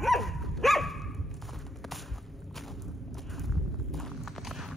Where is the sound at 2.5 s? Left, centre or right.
Centre.